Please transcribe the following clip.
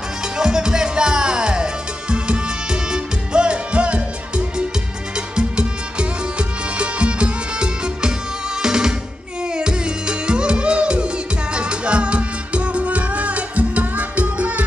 ลุกขึ้นเต้นได้ เฮ้ยเฮ้ย นี่หรือพี่จ๋า บอกว่าจะมา